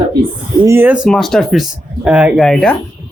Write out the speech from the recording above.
ES masterpiece গাড়িটা।